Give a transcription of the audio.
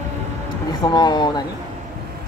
で、その何？